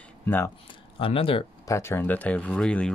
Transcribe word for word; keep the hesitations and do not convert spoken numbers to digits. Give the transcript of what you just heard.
Now, another pattern that I really,